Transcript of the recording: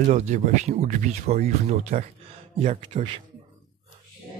Melodię właśnie u drzwi twoich w nutach, jak ktoś.